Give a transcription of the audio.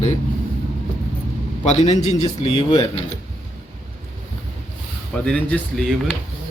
15 inch sleeve വരുന്നുണ്ട്. 15 sleeve.